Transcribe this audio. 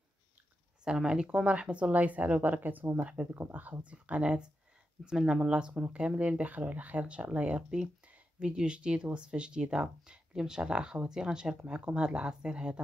السلام عليكم ورحمة الله تعالى وبركاته. مرحبا بكم اخوتي في قناة، نتمنى من الله تكونوا كاملين بخير وعلى خير ان شاء الله يا ربي. فيديو جديد ووصفه جديدة اليوم ان شاء الله اخواتي غنشارك معكم هذا العصير هذا.